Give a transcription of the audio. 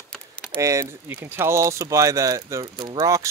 And you can tell also by the rocks.